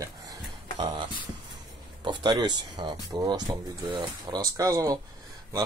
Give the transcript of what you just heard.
Повторюсь, в прошлом видео я рассказывал. На